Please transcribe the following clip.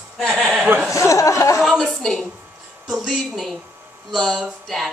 Promise me. Believe me. Love, Daddy.